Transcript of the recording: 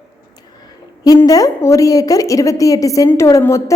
இந்த 1 ஏக்கர் 28 சென்ட்டோட மொத்த